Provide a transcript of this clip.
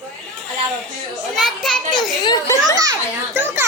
નથી થતું. તું કર, તું કર.